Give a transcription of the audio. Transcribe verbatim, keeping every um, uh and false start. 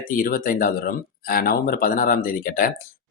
இருபத்தைந்தாவது வருடம் நவம்பர் பதினாறாம் தேதி கேட்ட.